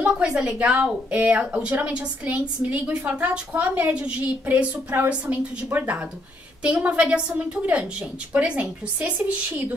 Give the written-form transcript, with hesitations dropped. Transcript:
Uma coisa legal é, geralmente as clientes me ligam e falam: Tati, qual a média de preço para orçamento de bordado? Tem uma variação muito grande, gente. Por exemplo, se esse vestido